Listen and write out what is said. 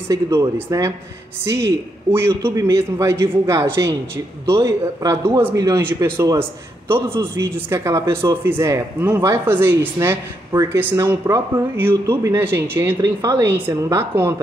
Seguidores, né? Se o YouTube mesmo vai divulgar, gente, para 2 milhões de pessoas, todos os vídeos que aquela pessoa fizer, não vai fazer isso, né? Porque senão o próprio YouTube, né, gente, entra em falência, não dá conta.